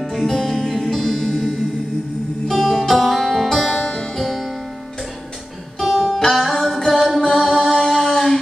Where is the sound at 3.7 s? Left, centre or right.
Left.